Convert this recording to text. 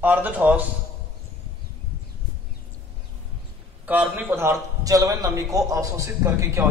अर्धठोस कार्बनिक पदार्थ जल में नमी को अवशोषित करके क्या हो